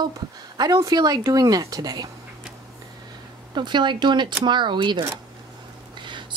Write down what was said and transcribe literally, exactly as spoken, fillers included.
I don't feel like doing that today. Don't feel like doing it tomorrow either.